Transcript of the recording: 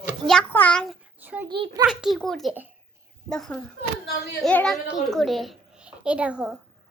দেখো আর সজীবরা কি করে, দেখো এরা কি করে, এ দেখো।